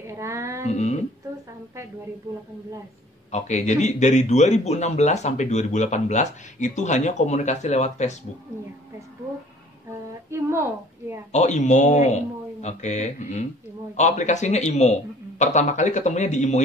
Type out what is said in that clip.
LDRan itu sampai 2018. Oke, jadi dari 2016 sampai 2018 itu hanya komunikasi lewat Facebook. Iya, Facebook, Imo, iya. Oh, Imo. Iya, Imo. Oke. Imo. Oh, aplikasinya Imo. Pertama kali ketemunya di Imo.